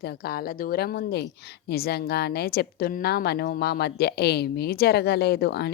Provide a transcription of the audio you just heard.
చాలా దూరం ఉంది. నిజంగానే చెప్తున్నా మను, మా మధ్య ఏమీ జరగలేదు అని.